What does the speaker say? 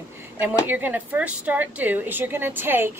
And what you're going to first start do is you're going to take